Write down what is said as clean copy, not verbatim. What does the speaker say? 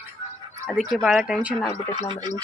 ಅದಕ್ಕೆ ಭಾಳ ಟೆನ್ಷನ್ ಆಗ್ಬಿಟ್ಟೈತೆ ನಮ್ಮ.